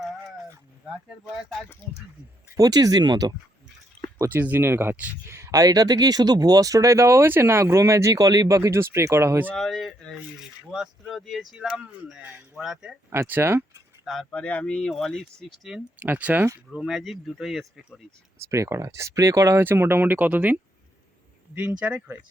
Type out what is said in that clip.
গাছের বয়স আজ 25 দিন। 25 দিন মতো, 25 দিনের গাছ। আর এটাতে কি শুধু ভূঅস্ত্রটাই দেওয়া হয়েছে, না grow magic, olive বা কিছু স্প্রে করা হয়েছে? এই ভূঅস্ত্র দিয়েছিলাম গোড়াতে। তারপরে আমি olive 16, grow magic দুটোই স্প্রে করেছি। স্প্রে করা হয়েছে। স্প্রে করা হয়েছে মোটামুটি কতদিন? দিন চারেক হয়েছে।